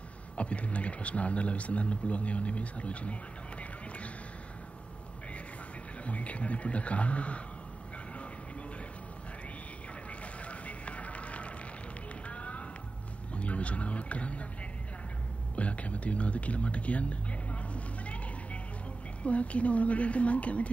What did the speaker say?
අපි දෙන්නගේ ප්‍රශ්න අඬලා විසඳන්න පුළුවන් ඒවා නෙවෙයි සරෝජිනී. මං කියන දේ පොඩ්ඩක් අහන්නකෝ. මං යෝජනාවක් කරන්නම්. ඔයා කැමති වෙනවද කියලා මට කියන්න. ඔයා කියන ඕනම දෙයකට මං කැමතියි.